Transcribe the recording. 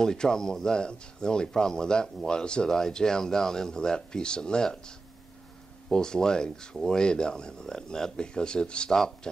The only problem with that was that I jammed down into that piece of net, both legs way down into that net, because it stopped.